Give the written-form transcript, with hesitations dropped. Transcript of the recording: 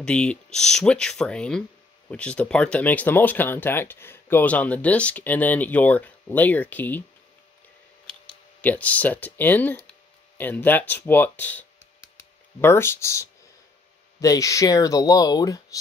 The switch frame, which is the part that makes the most contact, goes on the disc, and then your layer key gets set in, and that's what bursts. They share the load.